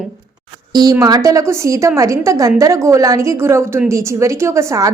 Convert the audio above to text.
ఈ మాటలకు సీత మరింత గందరగోళానికి గురవుతుంది. చివరికి ఒక